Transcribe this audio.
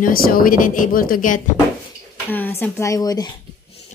So we didn't able to get some plywood.